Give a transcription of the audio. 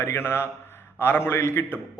പരിഗണന ആറന്മുളയിൽ കിട്ടും.